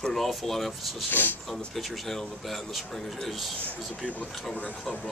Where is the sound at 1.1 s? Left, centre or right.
Left.